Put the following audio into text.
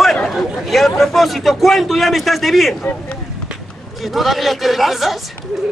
Bueno, y al propósito, ¿cuánto ya me estás debiendo? ¿Que todavía te recuerdas?